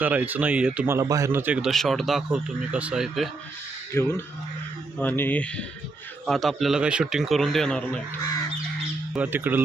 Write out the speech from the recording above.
करायचं नाही आहे. तुम्हाला बाहेरनंच एकदा शॉट दाखवतो मी कसं आहे ते घेऊन. आणि आता आपल्याला काही शूटिंग करून देणार नाही. बघा तिकडं.